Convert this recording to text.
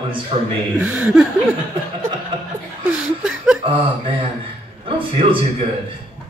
One's for me. Oh man, I don't feel too good.